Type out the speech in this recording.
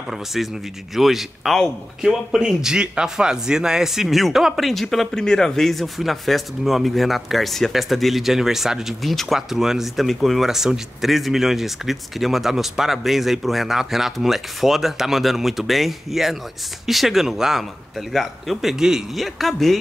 Pra vocês no vídeo de hoje algo que eu aprendi a fazer na S1000. Eu aprendi pela primeira vez, eu fui na festa do meu amigo Renato Garcia, festa dele de aniversário de 24 anos e também comemoração de 13 milhões de inscritos. Queria mandar meus parabéns aí pro Renato. Renato, moleque foda, tá mandando muito bem e é nóis. E chegando lá, mano, tá ligado? Eu peguei e acabei.